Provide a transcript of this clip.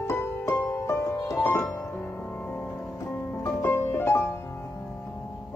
(no speech)